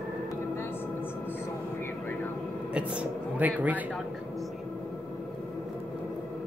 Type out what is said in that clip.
Look at this. It's so weird right now. It's like Right down completely.